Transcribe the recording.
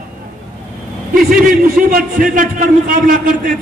किसी भी मुसीबत से डटकर मुकाबला करते।